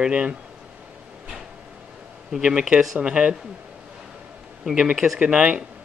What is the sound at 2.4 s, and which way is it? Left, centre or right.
Speech, centre.